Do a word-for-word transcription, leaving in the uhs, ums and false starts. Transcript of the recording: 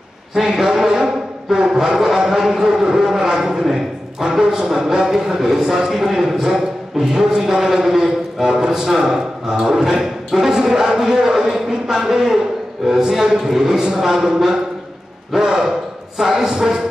चाहिँ गाडी आयो, त्यो घरको अगाडिको त्यो रोडमा राखिदिने घन्टौँसम्म र त्यसमा धेरै सास्ती पनि हुन्छ। यो चाहिँ तपाईँलाई मैले प्रश्न उठाएँ। र त्यसै गरी अर्को यो अहिले पित पाण्डे चाहिँ अहिले धेरै छ बागलुङमा र चालिस।